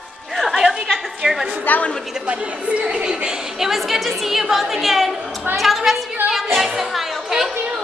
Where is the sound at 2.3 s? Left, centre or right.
Right.